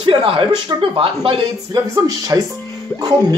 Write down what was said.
Wieder eine halbe Stunde warten, weil der jetzt wieder wie so ein scheiß Komet.